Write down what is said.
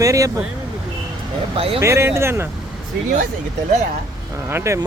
పేరు చెప్పు. పేరు ఏంటిదన్న? శ్రీనివాస్. ఇక తెలియదా? అంటే.